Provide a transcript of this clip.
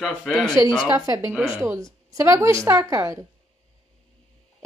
Café, né, Tem um cheirinho de café bem gostoso. Você vai gostar, cara.